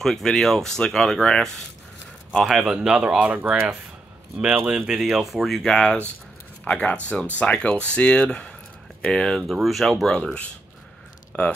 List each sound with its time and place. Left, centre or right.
0.0 s speech: centre
2.3 s speech: centre
9.5 s speech: centre